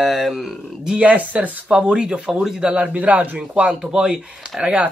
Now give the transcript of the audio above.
di essere sfavoriti o favoriti dall'arbitraggio, in quanto poi, ragazzi,